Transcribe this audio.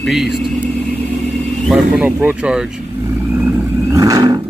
Beast. 5.0 Pro Charge.